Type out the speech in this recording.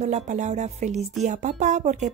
La palabra feliz día papá, porque